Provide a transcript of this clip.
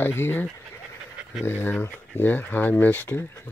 Right here. Yeah, hi, mister.